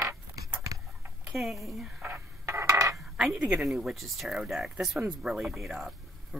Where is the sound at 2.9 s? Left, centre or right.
Centre.